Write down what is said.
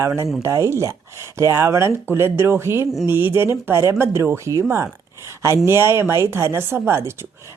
രാവണൻ ഉണ്ടായില്ല. രാവണൻ കുലദ്രോഹിയും നീചനും പരമദ്രോഹിയുമാണ്. അന്യായമായി ധനം സമ്പാദിച്ചു.